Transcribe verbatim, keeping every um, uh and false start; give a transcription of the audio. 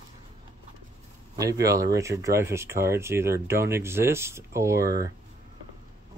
Maybe all the Richard Dreyfuss cards either don't exist or